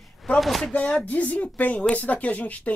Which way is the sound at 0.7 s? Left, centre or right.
Centre.